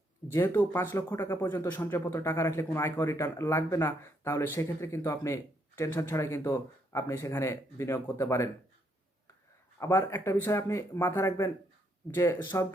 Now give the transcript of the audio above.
যেহেতু 5 লক্ষ টাকা পর্যন্ত সঞ্চয়পত্র টাকা রাখলে কোনো আয়কর রিটার্ন লাগবে না, তাহলে সেক্ষেত্রে কিন্তু আপনি টেনশন ছাড়াই কিন্তু আপনি সেখানে বিনিয়োগ করতে পারেন। আবার একটা বিষয় আপনি মাথায় রাখবেন যে সব